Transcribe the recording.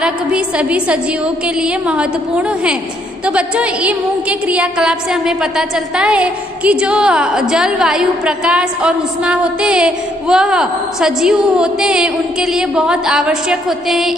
भी सभी सजीवों के लिए महत्वपूर्ण हैं। तो बच्चों, ये मूंग के क्रियाकलाप से हमें पता चलता है कि जो जल, वायु, प्रकाश और ऊष्मा होते हैं वह सजीव होते हैं, उनके लिए बहुत आवश्यक होते हैं।